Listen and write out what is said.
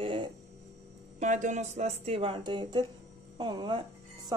Maydanoz lastiği vardı evde. Onunla.